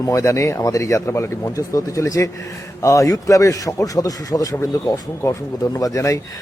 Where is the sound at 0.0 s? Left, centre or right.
Left.